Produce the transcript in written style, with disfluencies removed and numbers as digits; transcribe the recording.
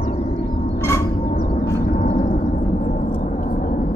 (no speech)